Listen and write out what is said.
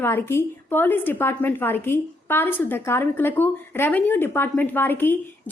వారికి, police department వారికి, పారిశుద్ధ కార్మికులకు, రెవెన్యూ డిపార్ట్మెంట్ వారికి.